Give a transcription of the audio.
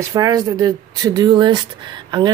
As far as the to-do list, I'm going